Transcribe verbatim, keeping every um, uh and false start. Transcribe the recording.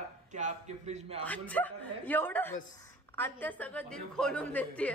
क्या आपके फ्रिज में अमूल बटर है? एवढं? बस. आत्या सगळं दिल खोलून देते.